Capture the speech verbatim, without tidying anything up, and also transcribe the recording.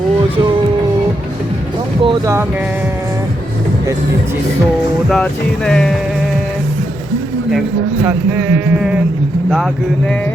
우주 정거장에 햇빛이 쏟아지네. 행복 찾는 나그네.